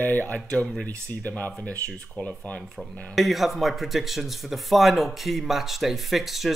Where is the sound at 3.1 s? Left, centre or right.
Centre.